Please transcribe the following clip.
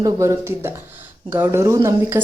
ಬರುತ್ತಿದ್ದ. ಗೌಡರೂ ನಂಬಿಕಸ್ಥ.